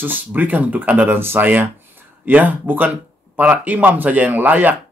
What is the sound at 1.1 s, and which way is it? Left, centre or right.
Speech, right.